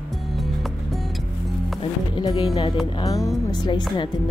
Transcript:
And then, ilagay natin ang slice natin.